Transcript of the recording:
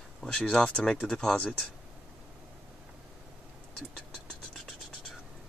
Well, she's off to make the deposit.